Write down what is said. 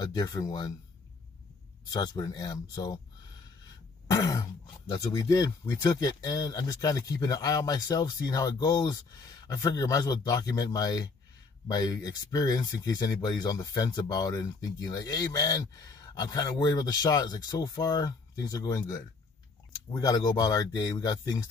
A different one. Starts with an M. So that's what we did. We took it, and I'm just kind of keeping an eye on myself, seeing how it goes. I figure I might as well document my experience in case anybody's on the fence about it and thinking like, hey man, I'm kind of worried about the shot. It's like, so far, things are going good. We got to go about our day. We got things